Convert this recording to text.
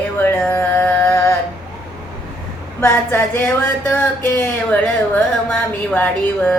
वळण. बाचा जेवत केवळ व मामी वाडीवर.